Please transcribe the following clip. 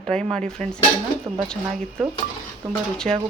Try ಮಾಡಿ friends, ಇದನ್ನು ತುಂಬ ಚೆನ್ನಾಗಿತ್ತು, ತುಂಬ ರುಚಿಯಾಗೂ.